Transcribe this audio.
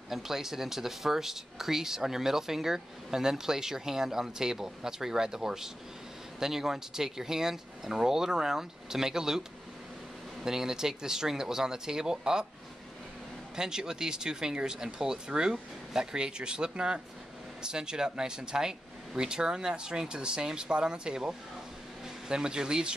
and place it into the first crease on your middle finger, and then place your hand on the table. That's where you ride the horse. Then you're going to take your hand and roll it around to make a loop. Then you're going to take this string that was on the table up, pinch it with these two fingers and pull it through. That creates your slip knot. Cinch it up nice and tight. Return that string to the same spot on the table. Then with your lead string